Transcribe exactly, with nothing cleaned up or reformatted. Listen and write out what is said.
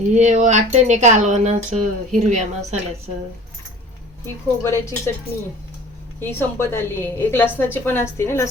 हे वाटण आहे कालवणाचं, हिरव्या मसाल्याचं. ही खोबऱ्याची चटणी, ही संपत आली आहे. एक लसणाची पण असते ना.